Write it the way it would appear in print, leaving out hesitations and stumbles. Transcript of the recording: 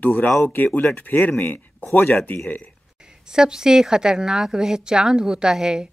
दोहराव के उलटफेर में खो जाती है। सबसे खतरनाक वह चांद होता है।